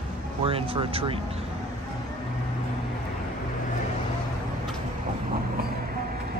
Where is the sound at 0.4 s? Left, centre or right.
Centre.